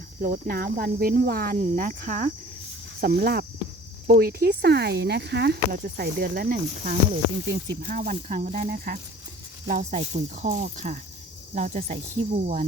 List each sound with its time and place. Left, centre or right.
0.2 s speech: right